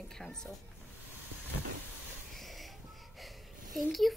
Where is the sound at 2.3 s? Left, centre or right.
Centre.